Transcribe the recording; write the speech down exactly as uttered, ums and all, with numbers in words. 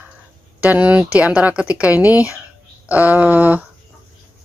Dan di antara ketiga ini eh,